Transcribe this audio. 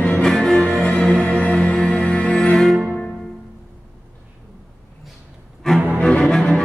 (no speech)